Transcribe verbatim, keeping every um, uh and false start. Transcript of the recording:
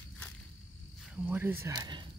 And what is that?